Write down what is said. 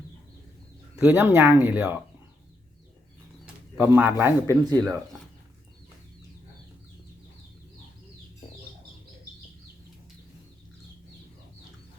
ถือยามย่างนี่แหล้ว ประมาทหลายก็เป็นจั่งซี้แหล้ว